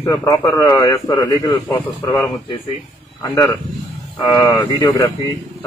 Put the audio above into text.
Proper as per legal process ప్రకారం వచ్చేసి under videography.